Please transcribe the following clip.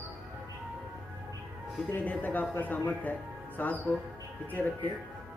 जितनी देर तक आपका सामर्थ्य है सांस को खींचे रख के।